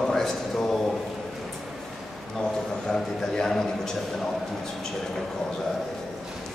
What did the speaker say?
Prestito, noto cantante italiano, dico certe notti succede qualcosa. E